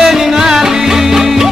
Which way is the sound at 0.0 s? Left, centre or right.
Centre.